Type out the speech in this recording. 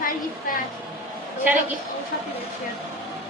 Shari Gift.